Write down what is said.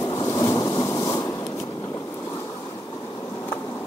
(no speech)